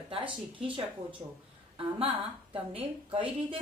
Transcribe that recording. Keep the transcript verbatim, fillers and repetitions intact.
શીખી શકો છો. આમાં તમને કઈ રીતે